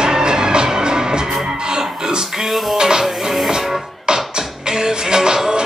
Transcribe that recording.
It's getting late to give you up.